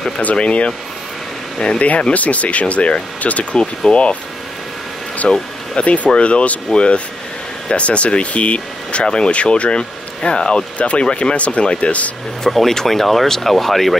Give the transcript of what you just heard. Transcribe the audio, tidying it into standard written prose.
Pennsylvania, and they have misting stations there just to cool people off. So I think for those with that sensitive heat, traveling with children, yeah, I'll definitely recommend something like this. For only $20, I will highly recommend.